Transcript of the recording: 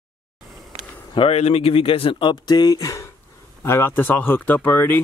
All right, let me give you guys an update. I got this all hooked up already.